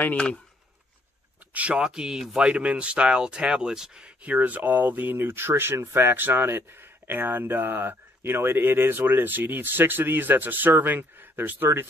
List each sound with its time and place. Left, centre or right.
0.0 s speech: left
1.5 s speech: right
1.8 s speech: centre
4.2 s speech: right